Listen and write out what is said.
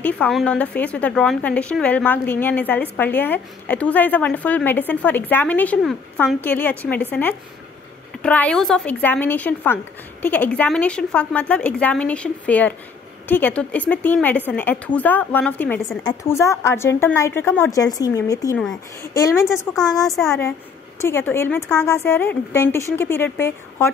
Found on the face with a drawn condition, well marked linea nasalis, पढ़ लिया है। Aethusa is a wonderful medicine for examination funk के लिए अच्छी medicine है। Trios of examination फंक, ठीक है, एग्जामिनेशन फंक मतलब एग्जामिनेशन फेयर, ठीक है। तो इसमें तीन मेडिसिन है, Aethusa one of the medicine, Aethusa, argentum nitricum और जेल्सीमियम, ये तीनों हैं। एलिमेंट्स इसको कहाँ कहाँ से आ रहे हैं, ठीक है, तो एलिमेंट्स कहाँ कहाँ से आ रहे हैं, डेंटिशन के पीरियड पे, हॉट।